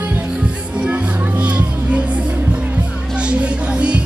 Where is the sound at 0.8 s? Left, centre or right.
Right.